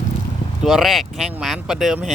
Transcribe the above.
ตัวแรกแห้งหมานประเดิมแห